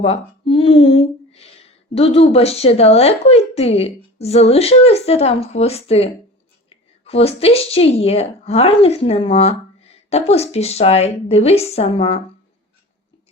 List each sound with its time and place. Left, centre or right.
0.0 s speech: left